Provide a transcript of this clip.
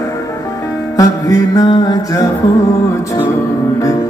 अभी ना जाओ छोड़।